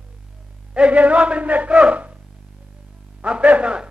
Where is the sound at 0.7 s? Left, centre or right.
Right.